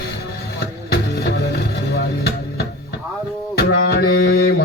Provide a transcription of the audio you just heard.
ஆரூரானே.